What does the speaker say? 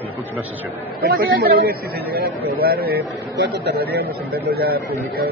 La próxima sesión. El próximo lunes, si se llegara a aprobar, ¿cuánto tardaríamos en verlo ya publicado?